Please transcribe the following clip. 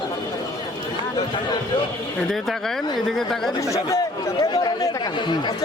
এদিকে তাকান, এদিকে তাকান। ভবিষ্যতে এ ধরনের।